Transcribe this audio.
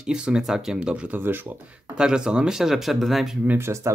I w sumie całkiem dobrze to wyszło. Także co, no myślę, że przebrnęliśmy przez cały